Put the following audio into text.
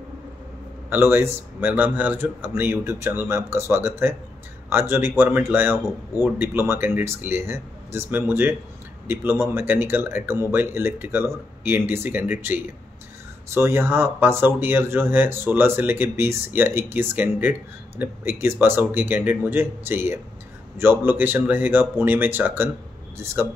Hello guys, मेरा नाम है अर्जुन, अपने यूट्यूब चैनल में आपका स्वागत है। आज जो रिक्वायरमेंट लाया हूँ वो डिप्लोमा कैंडिडेट्स के लिए है, जिसमें मुझे diploma mechanical, automobile, electrical और ENTC candidate चाहिए। यहाँ pass out year जो है 16 से लेके 20 या 21 candidate, 21 pass out के कैंडिडेट मुझे चाहिए। जॉब लोकेशन रहेगा पुणे में चाकन, जिसका